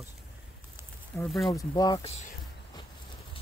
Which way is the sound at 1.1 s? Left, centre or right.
Centre.